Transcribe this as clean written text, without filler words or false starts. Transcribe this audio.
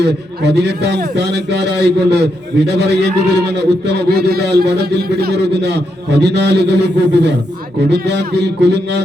18-ാം സ്ഥാനക്കാരായിക്കൊണ്ട് വിട പറയേണ്ടി വരുമെന്ന ഉത്തമ ബോധ്യത്താൽ വടത്തിൽ പിടിമുറുക്കുന്ന 14 കളിക്കൂട്ടുകാർ. കൊടുങ്കാറ്റിൽ കുലുങ്ങാ.